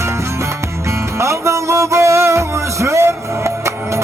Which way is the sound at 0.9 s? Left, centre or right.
Right.